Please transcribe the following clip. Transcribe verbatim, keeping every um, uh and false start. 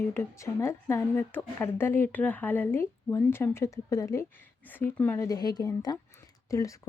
YouTube channel. ನಾನಿವತ್ತು ಅರ್ಧ litre ಹಾಲಲ್ಲಿ ಒಂದು ಚಮಚ ತುಪ್ಪದಲ್ಲಿ ಸ್ವೀಟ್ ಮಾಡೋದು ಹೇಗೆ ಅಂತ ತಿಳಿಸ್ಕೊ.